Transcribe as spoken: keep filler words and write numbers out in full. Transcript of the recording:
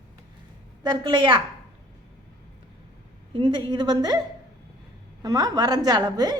இருக்கு இல்லையா? இந்த இது வந்து நம்ம வரைஞ்ச அளவு.